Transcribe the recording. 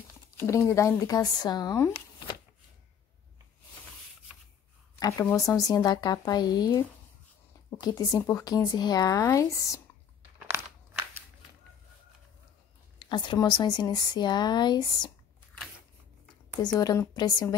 Brinde da indicação. A promoçãozinha da capa aí. O kitzinho por R$ 15. As promoções iniciais. Tesoura no precinho bem.